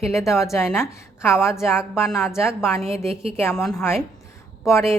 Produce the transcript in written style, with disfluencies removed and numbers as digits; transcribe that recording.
ফেলে দেওয়া যায় না, খাওয়া যাক বা না যাক, বানিয়ে দেখি কেমন হয়। পরে।